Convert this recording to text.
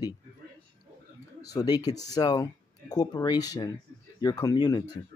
So they could sell corporation your community.